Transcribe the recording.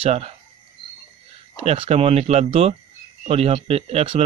4। तो x का मान निकला 2 और यहाँ पे x।